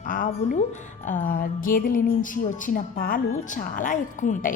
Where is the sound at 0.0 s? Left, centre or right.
Left.